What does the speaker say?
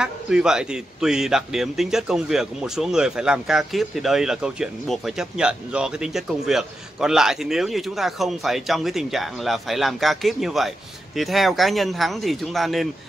Tuy vậy thì tùy đặc điểm tính chất công việc của một số người phải làm ca kíp thì đây là câu chuyện buộc phải chấp nhận do cái tính chất công việc. Còn lại thì nếu như chúng ta không phải trong cái tình trạng là phải làm ca kíp như vậy thì theo cá nhân Thắng thì chúng ta nên